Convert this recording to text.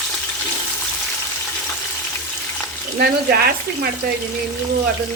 ನಾನು ಜಾಸ್ತಿ ಮಾಡ್ತಾಯಿದ್ದೀನಿ, ನೀವು ಅದನ್ನು.